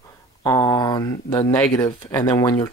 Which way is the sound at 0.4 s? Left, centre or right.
Centre.